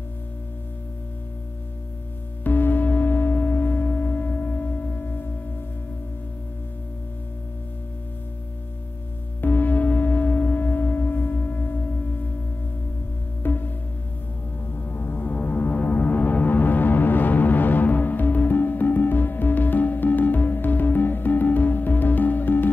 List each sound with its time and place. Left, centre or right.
2.4 s music: left
9.4 s singing bowl: left
13.4 s music: left
14.7 s music: left